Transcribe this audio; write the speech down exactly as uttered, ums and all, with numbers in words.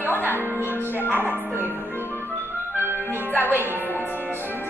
Fiona，你是 Alex 对吗？你在为你父亲寻。